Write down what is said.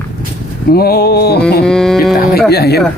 โอ้ปิดตาไว้อย่าเห็น